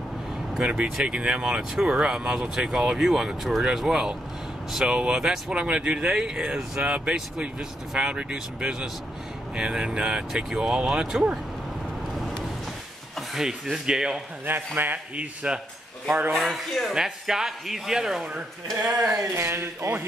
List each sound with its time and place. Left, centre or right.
0.6 s speech: centre
13.3 s speech: centre
14.8 s speech: right
16.3 s speech: centre
19.1 s speech: right